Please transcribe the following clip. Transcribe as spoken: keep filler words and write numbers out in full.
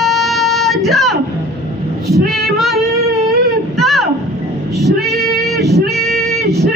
Shrimant Shri Shri.